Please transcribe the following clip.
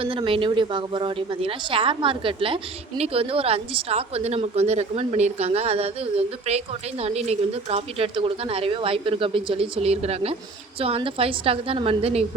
வந்து நம்ம என்ன வீடியோ பார்க்க போகிறோம் அப்படின்னு பார்த்தீங்கன்னா, ஷேர் மார்க்கெட்டில் இன்றைக்கி வந்து ஒரு 5 ஸ்டாக் வந்து நமக்கு வந்து ரெக்கமெண்ட் பண்ணியிருக்காங்க. அதாவது இது வந்து பிரேக் அவுட்டையும் தாண்டி இன்றைக்கி வந்து ப்ராஃபிட் எடுத்து கொடுக்க நிறையவே வாய்ப்பு இருக்குது அப்படின்னு சொல்லியிருக்கிறாங்க. ஸோ அந்த 5 ஸ்டாக் தான் நம்ம வந்து இன்றைக்கி.